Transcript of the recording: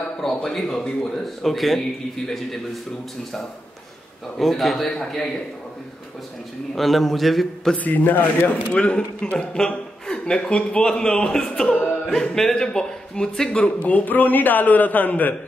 Properly herbivorous, so they eat leafy vegetables, fruits and stuff. तो अभी फिलहाल तो ये खा के आई है, तो अभी कुछ टेंशन नहीं है। मतलब मुझे भी पसीना आ गया फुल, मतलब मैं खुद बहुत नर्वस था। मैंने जब मुझसे गोप्रो नहीं डाल हो रहा था अंदर।